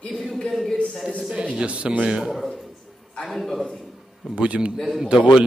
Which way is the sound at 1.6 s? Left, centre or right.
Right.